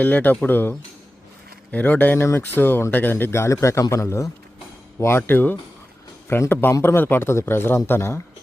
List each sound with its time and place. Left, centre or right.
0.0 s a man's voice: left
4.9 s speech: left